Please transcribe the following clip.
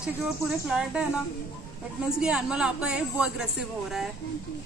जो पूरे फ्लैट है ना, it means कि एनिमल आपका एक वो अग्रेसिव हो रहा है।